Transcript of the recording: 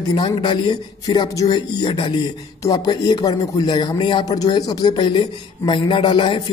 दिनांक डालिए, फिर आप जो है ईयर डालिए, तो आपका एक बार में खुल जाएगा। हमने यहाँ पर जो है सबसे पहले महीना डाला है, फिर।